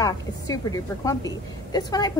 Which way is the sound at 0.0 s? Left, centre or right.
Centre.